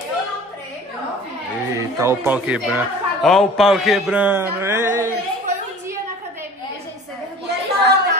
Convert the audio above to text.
Eita, ó o pau quebrando. Ó o pau quebrando, ei. Foi um dia na academia. É, gente, isso é vergonha.